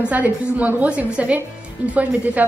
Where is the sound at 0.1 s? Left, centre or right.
Centre.